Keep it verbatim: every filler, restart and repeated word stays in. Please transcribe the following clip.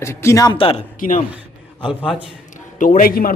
আচ্ছা, কি নাম তার? কি নাম? আলফাজ। তো ওরাই কি মারধর?